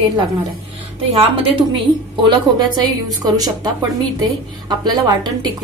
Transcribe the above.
तेल लागणार आहे. तर ह्यामध्ये तुम्ही ओला खोबऱ्याचाही यूज करू शकता, पण मी इथे आपल्याला वाटण.